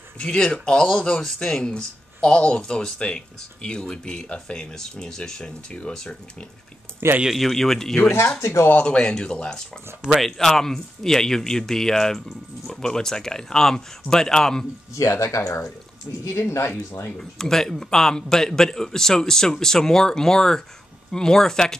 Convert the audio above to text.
If you did all of those things, you would be a famous musician to a certain community of people. Yeah, you would have to go all the way and do the last one, though. Right. Yeah, you'd be what's that guy? Yeah, that guy already. He did not use language. But so more effect.